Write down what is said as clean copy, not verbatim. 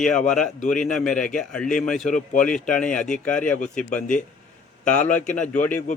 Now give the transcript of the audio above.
ಅವರ ದೂರಿನ ಮೇರೆಗೆ ಹಳ್ಳಿ ಮೈಸೂರು ಪೊಲೀಸ್ ಠಾಣೆಯ ಅಧಿಕಾರಿ ಹಾಗೂ ಸಿಬ್ಬಂದಿ ತಾಲೂಕಿನ.